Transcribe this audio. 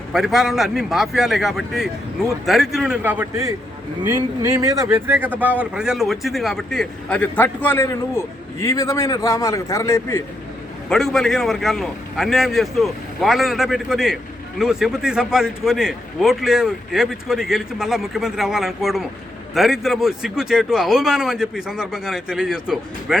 పరిపాలనలో అన్ని మాఫియాలే కాబట్టి, నువ్వు దరిద్రుని కాబట్టి, నీ మీద వ్యతిరేకత భావాలు ప్రజల్లో వచ్చింది కాబట్టి అది తట్టుకోలేని నువ్వు ఈ విధమైన డ్రామాలకు తెరలేపి బడుగు బలహీన వర్గాలను అన్యాయం చేస్తూ వాళ్ళని అడ్డపెట్టుకొని నువ్వు సింపతి సంపాదించుకొని ఓట్లు వేపించుకొని గెలిచి మళ్ళీ ముఖ్యమంత్రి అవ్వాలనుకోవడం దరిద్రము, సిగ్గుచేటు, అవమానం అని చెప్పి ఈ సందర్భంగా నేను తెలియజేస్తూ.